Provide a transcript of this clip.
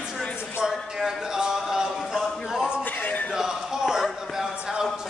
Insurance part, and we thought long and hard about how to.